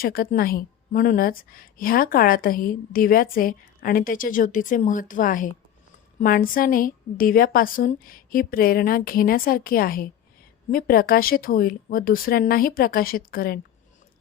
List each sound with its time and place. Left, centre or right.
0.0 s a woman's voice: left